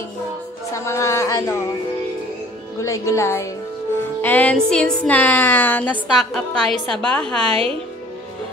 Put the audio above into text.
Sa mga ano, gulay-gulay. And since na na-stock up tayo sa bahay,